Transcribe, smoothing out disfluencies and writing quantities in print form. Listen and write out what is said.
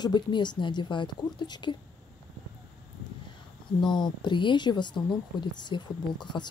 Может быть, местные одевают курточки, но приезжие в основном ходят все в футболках.